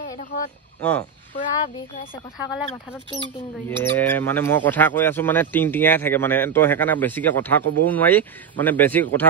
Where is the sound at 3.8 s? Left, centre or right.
Centre.